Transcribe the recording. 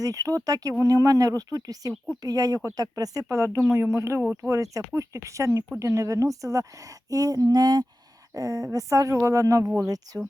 Зійшло, так і вони у мене ростуть усі вкупі. Я його так присипала, думаю, можливо, утвориться кущик, ще нікуди не виносила і не висаджувала на вулицю.